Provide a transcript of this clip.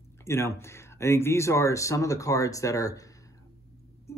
You know, I think these are some of the cards that are